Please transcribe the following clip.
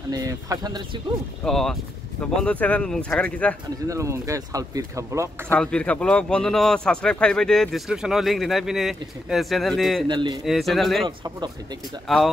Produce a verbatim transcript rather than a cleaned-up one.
Ani five hundred siku. Oh, to বন্ধু channel mung sagar kisa. Ani channel mung ke Salpirkha Vlog. Salpirkha Vlog বন্ধু no subscribe khai bai de, description o link rinai bini channel ni channel ni channel ni support khai de kisa. Aw.